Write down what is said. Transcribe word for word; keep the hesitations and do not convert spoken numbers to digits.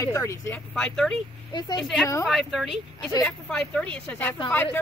five thirty. Is it after five thirty? It says Is it after five thirty? Is it after five thirty? It says after five thirty.